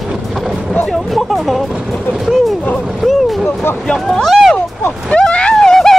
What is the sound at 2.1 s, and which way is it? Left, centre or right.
Vehicle, centre.